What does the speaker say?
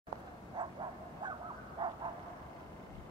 (no speech)